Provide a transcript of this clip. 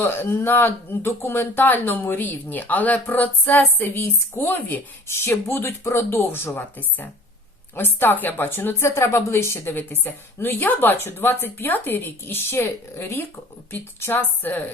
На документальному рівні, але процеси військові ще будуть продовжуватися. Ось так я бачу. Ну, це треба ближче дивитися. Ну, я бачу 25-й рік і ще рік під час.